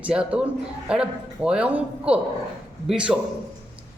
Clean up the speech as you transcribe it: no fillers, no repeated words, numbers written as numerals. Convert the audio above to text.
নির্যাতন একটা ভয়ঙ্কর বিষয়।